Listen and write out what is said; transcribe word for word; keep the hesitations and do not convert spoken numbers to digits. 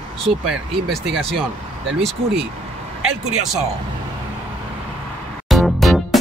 Super investigación de Luis Curi, el Curioso.